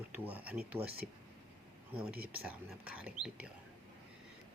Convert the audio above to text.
ตัวอันนี้ตัว10เมื่อวันที่13นะครับขาเล็กนิดเดียว